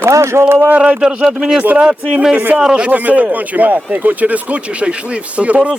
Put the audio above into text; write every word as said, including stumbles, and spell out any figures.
Наш голова райдержадміністрації Мейсарош Дайте ми Василь. закінчимо. Ко- Через Кочиша йшли всі.